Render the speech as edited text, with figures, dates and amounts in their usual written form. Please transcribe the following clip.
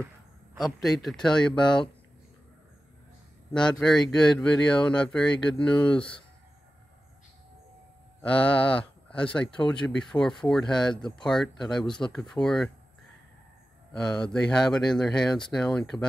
Update to tell you about. Not very good video, not very good news. As I told you before, Ford had the part that I was looking for. They have it in their hands now in Quebec.